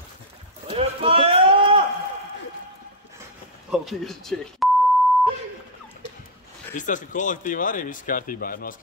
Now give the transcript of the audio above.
Paldies, Džeki. Izstāsta, ka kolektīvā arī viss kārtībā ir.